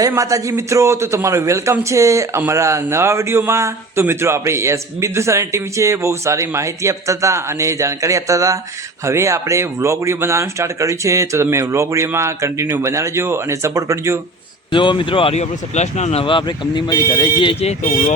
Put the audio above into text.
જય માતાજી મિત્રો, તો તમારું welcome છે અમારા નવા વિડીયોમાં. તો મિત્રો, આપણે એસબી દુસાની ટીમ છે, બહુ સારી માહિતી આપતા હતા અને જાણકારી આપતા હતા. હવે આપણે વ્લોગ વિડીયો બનાવવાનું સ્ટાર્ટ કર્યું છે, તો તમે વ્લોગ વિડીયોમાં કન્ટિન્યુ બનાવી લેજો અને સપોર્ટ કરજો. જો મિત્રો, હારી આપણે સતલાસણા નવા આપણે કંપનીમાં ઘરે જઈએ છીએ, તો વ્લોગ.